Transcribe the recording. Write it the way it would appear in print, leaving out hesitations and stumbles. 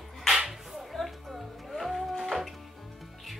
Color, color.